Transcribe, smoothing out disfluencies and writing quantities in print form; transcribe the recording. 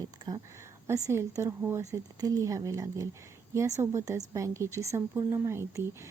का? असेल तर हो असे तिथे लिहावे लागेल. यासोबतच बँकेची संपूर्ण माहिती.